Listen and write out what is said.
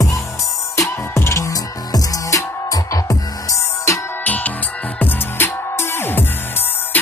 (no speech)